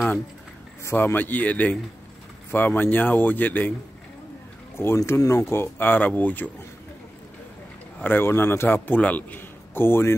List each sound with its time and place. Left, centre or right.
0.9 s a man's voice: left
4.7 s speech: left
8.0 s a man's voice: left